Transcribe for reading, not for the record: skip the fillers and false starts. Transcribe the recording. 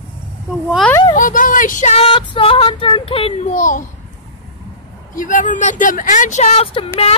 The what? Oh, by the way, shout outs to Hunter and Caden Wall. If you've ever met them, and shout outs to Matt.